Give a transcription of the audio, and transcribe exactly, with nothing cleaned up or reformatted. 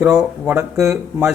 வடக்கு.